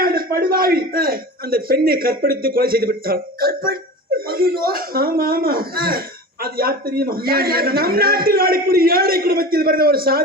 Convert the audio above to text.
அந்த படுபாவி அந்த பெண்ணை கற்பழித்து கொலை செய்து விட்டான். ஐயோ. ஆமா ஆமா. அது யார் தெரியுமா? நம் நாட்டில் வாழக்கூடிய ஏழை குடும்பத்தில் பிறந்த ஒரு.